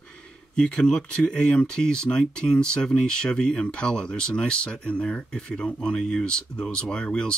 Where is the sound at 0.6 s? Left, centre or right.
Centre.